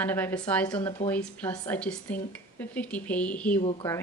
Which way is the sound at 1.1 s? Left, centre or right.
Centre.